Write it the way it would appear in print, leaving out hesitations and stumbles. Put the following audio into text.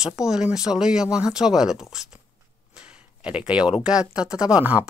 Puhelimessa on liian vanhat sovellutukset. Eli joudun käyttää tätä vanhaa.